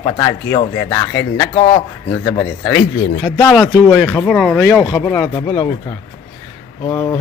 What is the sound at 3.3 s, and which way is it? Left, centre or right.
Speech, centre.